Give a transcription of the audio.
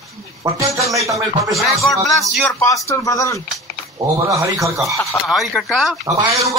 प्रत्येकजनलाई तपाईँ परमेश्वर May God bless your pastor, brother O brother Hari Khadka. Hari Khadka. तपाईँहरूको।